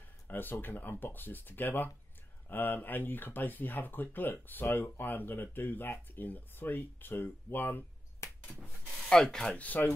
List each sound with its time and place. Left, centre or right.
0.3 s speech: left
8.2 s a sound: left
9.1 s speech: centre
9.5 s speech: left